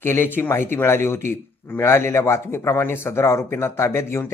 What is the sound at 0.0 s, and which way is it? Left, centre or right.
A man's voice, left.